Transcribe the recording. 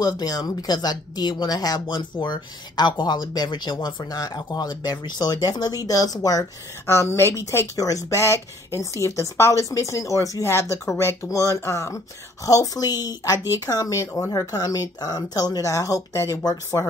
Of them, because I did want to have one for alcoholic beverage and one for non-alcoholic beverage. So it definitely does work. Maybe take yours back and see if the spout is missing or if you have the correct one. Hopefully, I did comment on her comment, telling her that I hope that it works for her.